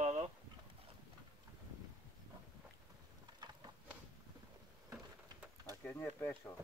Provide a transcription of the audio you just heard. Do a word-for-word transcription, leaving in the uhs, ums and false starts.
A keď nie pešo.